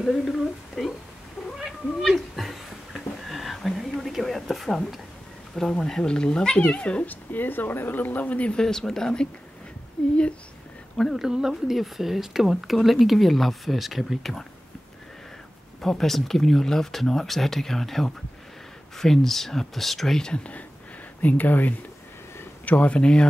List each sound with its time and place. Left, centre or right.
0.0 s speech: centre
1.6 s cat: centre
5.6 s speech: centre; by 8.5 s left
8.5 s speech: centre
11.1 s speech: centre
15.8 s speech: centre
21.2 s speech: left